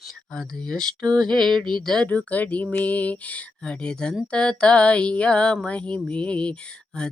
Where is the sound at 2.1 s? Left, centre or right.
Centre.